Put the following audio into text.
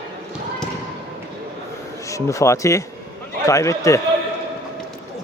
Şimdi Fatih kaybetti.